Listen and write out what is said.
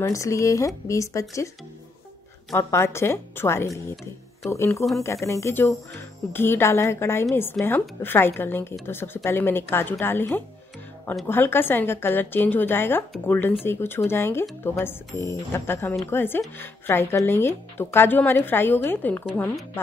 Almonds लिए हैं 20-25 और 5-6 छुआरे लिए थे। तो इनको हम क्या करेंगे, जो घी डाला है कढ़ाई में इसमें हम फ्राई कर लेंगे। तो सबसे पहले मैंने काजू डाले हैं और इनको हल्का सा इनका कलर चेंज हो जाएगा, गोल्डन से ही कुछ हो जाएंगे, तो बस तब तक हम इनको ऐसे फ्राई कर लेंगे। तो काजू हमारे फ्राई हो गए तो इनको हम